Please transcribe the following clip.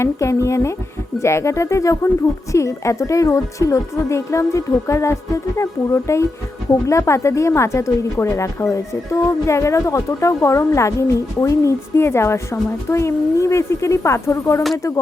ক্যানিয়নে। জায়গাটাতে যখন ঢুকছি এতটাই রোদ ছিল, তো দেখলাম যে ঢোকার রাস্তাতে না পুরোটাই হোগলা পাতা দিয়ে মাচা তৈরি করে রাখা হয়েছে। তো জায়গাটা তো অতটাও গরম লাগেনি ওই নিচ দিয়ে যাওয়ার সময়। তো এমনি বেসিক্যালি পাথর গরমে তো।